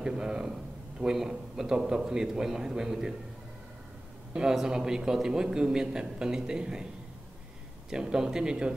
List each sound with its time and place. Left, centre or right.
0.0 s a sound: centre
1.0 s a man's voice: centre
4.3 s a man's voice: centre
7.9 s a man's voice: centre